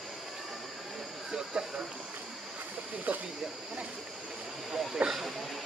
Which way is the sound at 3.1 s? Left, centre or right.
Right.